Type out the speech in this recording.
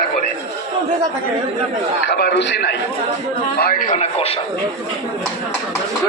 করে, খাবার রুচি নাই, পায়খানা কষা।